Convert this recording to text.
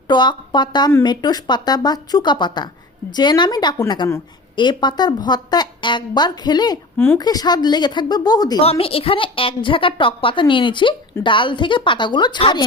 টক পাতা, মেটোস পাতা বা চুকা পাতা, যে নামে ডাকুন না কেন, এ পাতার ভর্তা একবার খেলে মুখে স্বাদ লেগে থাকবে বহুদিন। তো আমি এখানে এক ঝাঁকা টক পাতা নিয়ে নিচ্ছি, ডাল থেকে পাতাগুলো ছাড়িয়ে।